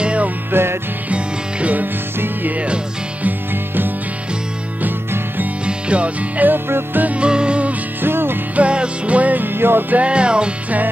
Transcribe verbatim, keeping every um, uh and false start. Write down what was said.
That you could see it. 'Cause everything moves too fast when you're downtown.